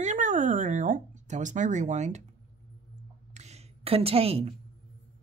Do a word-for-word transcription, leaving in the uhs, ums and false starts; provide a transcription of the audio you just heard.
That was my rewind. Contain.